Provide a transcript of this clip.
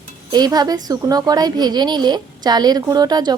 এইভাবে শুকনো কড়াই ভেজে নিলে চালের গুঁড়োটা।